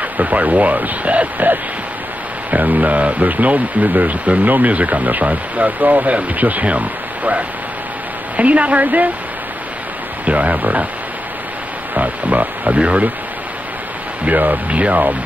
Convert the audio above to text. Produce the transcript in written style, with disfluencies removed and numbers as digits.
There probably was. And there's no music on this, right? No, it's all him. It's just him. Correct. Have you not heard this? Yeah, I have heard it. But have you heard it? Yeah.